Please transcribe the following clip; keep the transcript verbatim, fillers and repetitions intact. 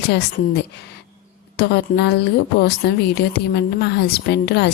చేస్తుంది. తోరణాలు పోస్తున్న వీడియో తీయమంటే మా హస్బెండ్.